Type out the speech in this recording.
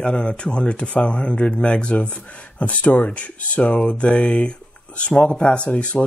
I don't know, 200 to 500 megs of storage. So they small capacity, slow.